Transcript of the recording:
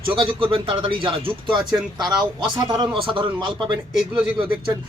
যোগাযোগ করবেন তাড়াতাড়ি। যারা যুক্ত আছেন তারাও অসাধারণ অসাধারণ মাল পাবেন। এগুলো যেগুলো দেখছেন।